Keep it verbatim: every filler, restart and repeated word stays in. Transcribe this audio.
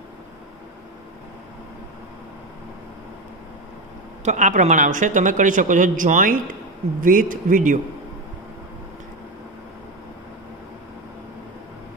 તો આ પ્રમાણે આવશે. તમે કરી શકો છો joint with video.